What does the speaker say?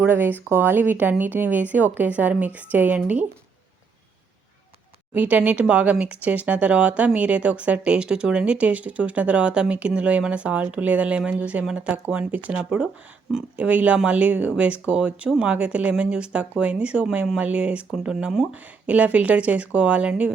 కూడా వేసుకోవాలి. వీటన్నిటిని వేసి ఒకేసారి మిక్స్ చేయండి. వీటన్నిటిని బాగా మిక్స్ చేసిన తర్వాత మీరైతే ఒకసారి టేస్ట్ చూడండి. టేస్ట్ చూసిన తర్వాత మీకు ఇందులో ఏమైనా సాల్ట్ లేదా లెమన్ జ్యూస్ ఏమైనా తక్కువ అనిపించినప్పుడు ఇలా మళ్ళీ వేసుకోవచ్చు. మాకైతే లెమన్ జ్యూస్ తక్కువైంది, సో మేము మళ్ళీ వేసుకుంటున్నాము. ఇలా ఫిల్టర్ చేసుకోవాలండి.